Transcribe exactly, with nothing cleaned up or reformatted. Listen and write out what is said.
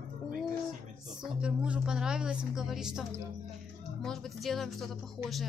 О, супер, мужу понравилось, он говорит, что, может быть, сделаем что-то похожее.